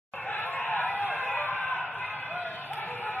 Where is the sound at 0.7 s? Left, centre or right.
Left.